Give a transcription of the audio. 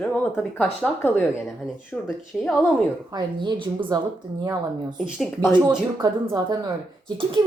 Ama tabii kaşlar kalıyor gene. Hani şuradaki şeyi alamıyorum. Hayır, niye cımbız alıp da niye alamıyorsun? İşte Birçoğu Türk kadın zaten öyle. Ya kim.